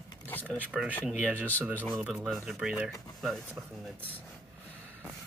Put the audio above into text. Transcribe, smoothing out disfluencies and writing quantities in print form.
Just finish burnishing the edges so there's a little bit of leather debris there. No, it's nothing that's.